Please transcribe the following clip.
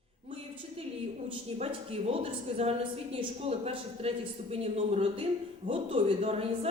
Ми, вчителі, учні, батьки Володарської загальноосвітньої школи перших-третіх ступенів номер 1 готові до організації.